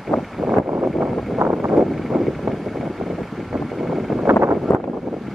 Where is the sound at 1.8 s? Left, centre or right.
Centre.